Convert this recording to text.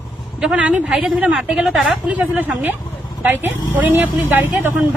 যখন আমি ভাইরে ধরে মারতে গেল, তারা পুলিশ আসছিল সামনে গাড়িতে করে নিয়ে পুলিশ গাড়িতে, তখন।